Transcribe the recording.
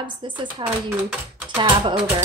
This is how you tab over.